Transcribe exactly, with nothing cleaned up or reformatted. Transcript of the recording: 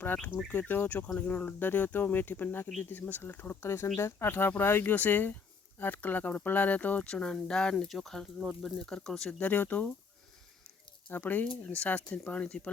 આથો મૂક્યો હતો, ચોખાનો ઝીણો લોટ દર્યો હતો, મેથી પણ નાખી દીધી છે, મસાલા થોડોક કર્યો છે અંદર. આથો આપણો આવી ગયો છે. આઠ કલાક આપણે પલાળ્યો હતો. ચણાની દાળ ને ચોખા લોટ બંને કરકરો છે દર્યો હતો આપણે, અને સાસથી પાણીથી.